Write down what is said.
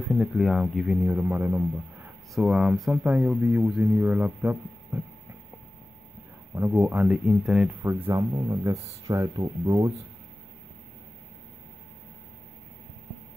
Definitely I'm giving you the model number. So sometimes you'll be using your laptop. Want to go on the internet, for example, and just try to browse.